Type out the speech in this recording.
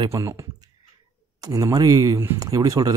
Try பண்ணும். இந்த மாதிரி எப்படி சொல்கிறது.